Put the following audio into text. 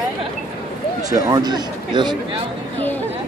You said oranges? Yes. Yeah.